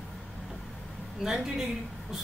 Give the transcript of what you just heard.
90 degree.